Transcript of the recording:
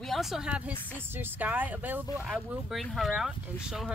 We also have his sister Sky available. I will bring her out and show her.